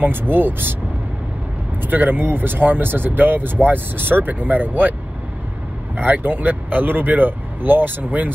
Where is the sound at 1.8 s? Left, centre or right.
Right.